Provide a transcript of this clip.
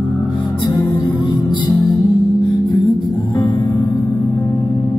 เธอได้ยินฉันหรือเปล่า